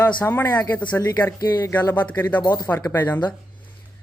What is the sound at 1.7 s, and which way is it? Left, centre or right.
Speech, left.